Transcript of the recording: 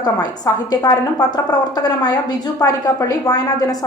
തുടക്കമായി. സാഹിത്യകാരനും പത്രപ്രവർത്തകനുമായ ബിജു പാരിക്കാപ്പള്ളി വായനാ ദിന.